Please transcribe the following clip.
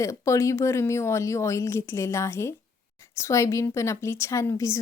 पळीभर मी olive oil घेतलेलं आहे. Soybean पण आपली छान भिजून.